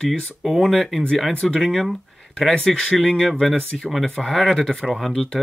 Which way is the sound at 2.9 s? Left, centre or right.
Centre.